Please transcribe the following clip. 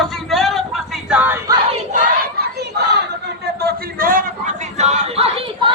দোষীদের ফাঁসি চাই, দোষীদের ফাঁসি চাই।